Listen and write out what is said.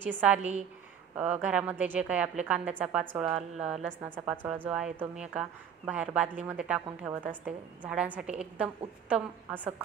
साली, घरामधले जे काही आपले कांद्याचा पाचोळा, लसणाचा पाचोळा जो आहे तो मी एका बाहेर बादलीमध्ये टाकून ठेवत असते. झाडांसाठी एकदम उत्तम असं.